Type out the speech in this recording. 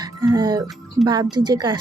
ভাবছি যে।